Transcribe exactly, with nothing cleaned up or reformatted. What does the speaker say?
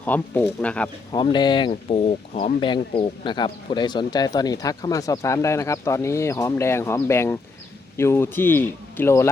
หอมปลูกนะครับ หอมแดงปลูก หอมแบงปลูกนะครับ ผู้ใดสนใจตอนนี้ทักเข้ามาสอบถามได้นะครับ ตอนนี้หอมแดงหอมแบง อยู่ที่กิโลละ